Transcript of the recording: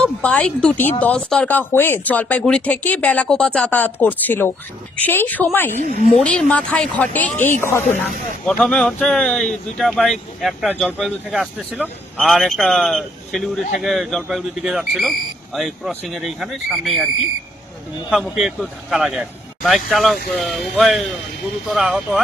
Bike দুটি দশদরগা হয়ে জলপাইগুড়ি থেকে বেলাকোবা যাতায়াত করছিল। সেই সময় মোড়ের মাথায় ঘটে এই ঘটনা। প্রথমে হচ্ছে এই দুইটা বাইক, একটা জলপাইগুড়ি থেকে আসতেছিল আর একটা শিলিগুড়ি থেকে জলপাইগুড়ির দিকে যাচ্ছিল। এই ক্রসিং এর এইখানে সামনেই আর কি মুখামুখি একটু ধাক্কা লাগে আর কি। বাইক চালক উভয় গুরুতর আহত হয়।